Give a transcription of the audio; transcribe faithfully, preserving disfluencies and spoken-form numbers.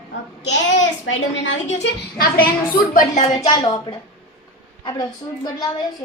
Okay, Spider-Man આવી ગયો છે. આપણે એનું સૂટ બદલાવે. ચાલો, આપણે આપણે સૂટ બદલાવે છે.